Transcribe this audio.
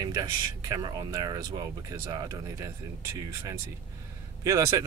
Dash camera on there as well, because I don't need anything too fancy. But yeah, that's it.